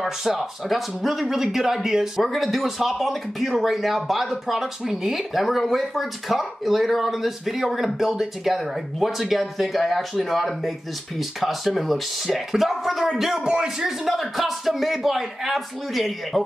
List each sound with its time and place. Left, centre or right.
0.0 s speech: centre